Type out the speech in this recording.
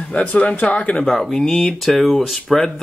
That's what I'm talking about. We need to spread